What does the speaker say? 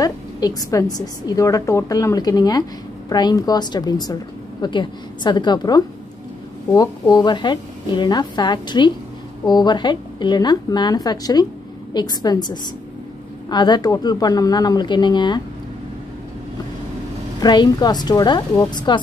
Expenses. இதோட total நம்மளுக்கு என்னங்க? ப்ரைம் காஸ்ட் அப்படின்னு சொல்கிறோம். ஓகே, ஸோ அதுக்கப்புறம் work over head இல்லைன்னா factory over head இல்லைன்னா மேனுஃபேக்சரிங் எக்ஸ்பென்சஸ். அதை டோட்டல் பண்ணோம்னா நம்மளுக்கு என்னங்க? Prime காஸ்ட்டோட works cost.